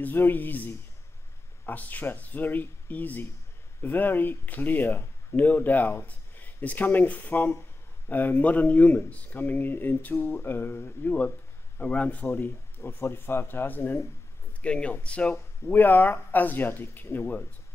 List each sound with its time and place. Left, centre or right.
0.0 s speech: left
14.6 s speech: centre
15.3 s speech: left